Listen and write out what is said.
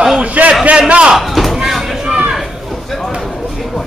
Fortsätt känna!